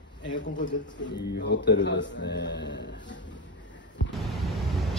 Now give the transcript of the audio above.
エアコンこれどうやってつける？いいホテルですね。